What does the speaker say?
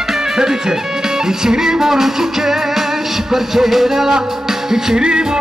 Ne dice? İçeri borucu keş kerela, içeri.